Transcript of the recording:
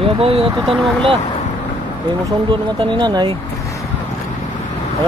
Yo boy, ato tanong mamula. Kay musundo naman tani nanay.